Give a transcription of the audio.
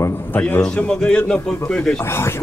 Także... Ja jeszcze mogę jedno powiedzieć.